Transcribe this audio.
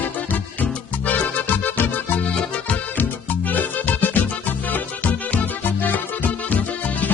(no speech)